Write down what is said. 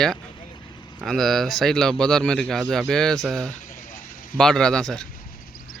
அந்த சைடில் புதார் மாதிரி இருக்குது, அது அப்படியே பார்டராக தான் சார்.